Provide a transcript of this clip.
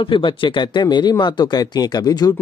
और फिर बच्चे कहते हैं मेरी माँ तो कहती है कभी झूठ।